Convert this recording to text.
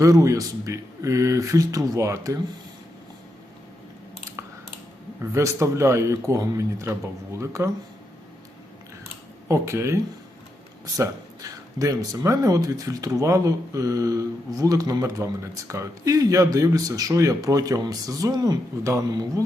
Беру я собі фільтрувати. Виставляю, якого мені треба вулика. Окей. Все. Дивимося, мене от відфільтрувало вулик номер 2 мене цікавить. І я дивлюся, що я протягом сезону в даному вулику.